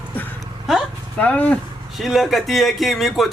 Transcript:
હા? તાણ. શીલક હતી એકી મી.